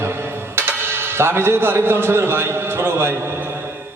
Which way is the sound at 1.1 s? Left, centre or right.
Right.